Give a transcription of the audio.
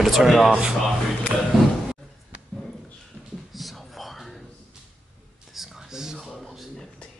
To turn it off. So far, this glass is almost empty.